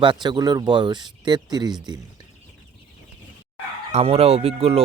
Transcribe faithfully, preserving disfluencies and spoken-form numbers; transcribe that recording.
বাচ্চাগুলোর বয়স তেত্রিশ দিন। আমরা অভিজ্ঞ লোক।